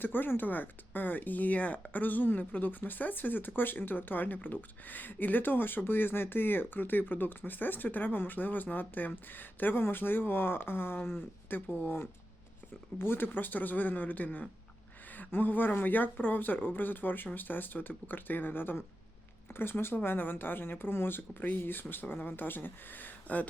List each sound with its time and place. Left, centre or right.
0.0 s speech: left
13.0 s speech: left